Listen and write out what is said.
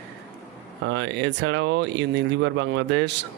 এছাড়াও ইউনিলিভার বাংলাদেশ।